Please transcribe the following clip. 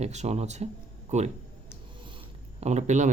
X সমান হচ্ছে 20। আমরা পেলাম।